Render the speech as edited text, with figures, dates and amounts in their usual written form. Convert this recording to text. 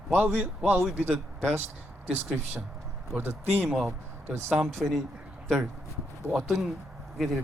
What will be the best description or the theme of the Psalm 23rd? 뭐 어떤 게 될?